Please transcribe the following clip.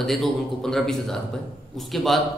दे दो उनको 15-20 हज़ार रुपये। उसके बाद।